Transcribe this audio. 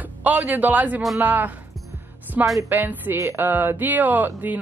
Ovdje dolazimo na Smarty Pantsy dio.